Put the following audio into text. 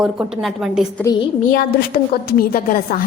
కోరుకుంటున్నటువంటి స్త్రీ మీ అదృష్టం కొద్ది మీ దగ్గర సహాయం.